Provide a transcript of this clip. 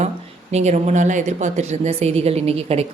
நீங்கள் ரொம்ப நாளாக எதிர்பார்த்துட்டு இருந்த செய்திகள் இன்றைக்கி கிடைக்கும்.